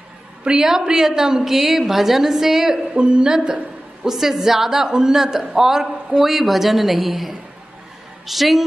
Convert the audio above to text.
प्रिया प्रियतम के भजन से उन्नत, उससे ज्यादा उन्नत और कोई भजन नहीं है।